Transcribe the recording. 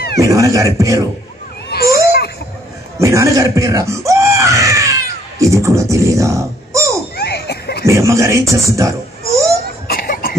మీ నాన్నగారి పేరు? మీ నాన్నగారి పేరు ఇది కూడా తెలియదా? మీ అమ్మగారు ఏం చేస్తుంటారు?